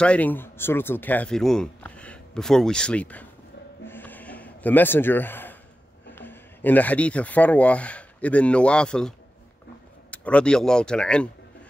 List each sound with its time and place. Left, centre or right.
0.0 s speech: centre
3.8 s a sound: centre
6.1 s speech: centre
10.1 s speech: centre